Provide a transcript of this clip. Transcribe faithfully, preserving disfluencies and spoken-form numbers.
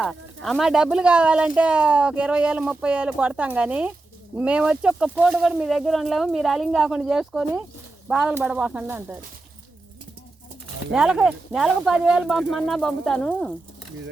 అమ్మ డబ్బులు కావాలంటే ఒక ఇరవై వేలు ముప్పై వేలు కొడతాం, కానీ మేము వచ్చి ఒక్క పూట కూడా మీ దగ్గర ఉండలేము, మీరు అలింగ్ కాకుండా చేసుకొని బాధలు పడబోకండి అంటారు. నెలకు నెలకు పదివేలు పంపమన్నా పంపుతాను.